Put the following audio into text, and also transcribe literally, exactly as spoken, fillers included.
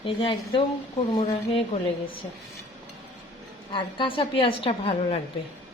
এই যে একদম কুড়মুড়া হয়ে গলে গেছে। আর কাঁচা পেঁয়াজটা ভালো লাগবে।